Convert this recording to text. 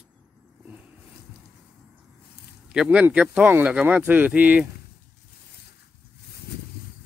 เก็บเงินเก็บทองแล้วก็มาซื้อที่